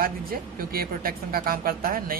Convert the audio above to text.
दीजिए, क्योंकि ये प्रोटेक्शन का काम करता है। नहीं।